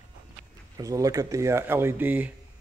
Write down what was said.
There's a look at the LED.